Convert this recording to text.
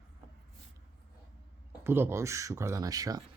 Bu da boş yukarıdan aşağı.